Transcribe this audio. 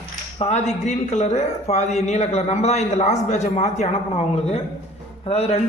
பாதி green colour, பாதி நீல கலர். நம்ம தான் இந்த லாஸ்ட் பேட்சை மாற்றி அனுப்பணும் அவங்களுக்கு. அதாவது ரெண்டு.